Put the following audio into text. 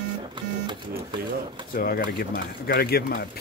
Well, hopefully it pays off. So I gotta give my.